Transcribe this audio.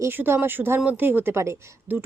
এ শুধু আমার সুধার মধ্যেই হতে পারে। দুটো।